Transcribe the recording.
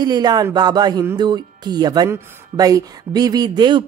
Leela and Baba Hindu Ki Yavan by B.V. Dev.